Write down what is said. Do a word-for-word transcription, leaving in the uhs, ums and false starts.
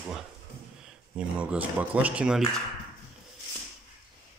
Немного с баклажки налить.